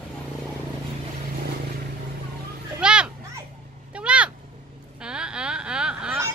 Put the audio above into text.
Trung Lâm. Trung Lâm.